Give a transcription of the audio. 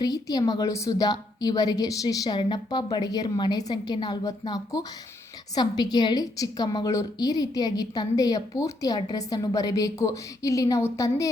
ಪ್ರೀತಿಯ ಮಗಳು ಸುಧಾ ಇವರಿಗೆ ಶ್ರೀ ಶರಣಪ್ಪ ಬಡಗೇರ್, ಮನೆ ಸಂಖ್ಯೆ 44, ಸಂಪಿಗೆಹಳ್ಳಿ, ಚಿಕ್ಕಮಗಳೂರು. ಈ ರೀತಿಯಾಗಿ ತಂದೆಯ ಪೂರ್ತಿ ಅಡ್ರೆಸ್ಸನ್ನು ಬರಬೇಕು. ಇಲ್ಲಿ ನಾವು ತಂದೆಯ.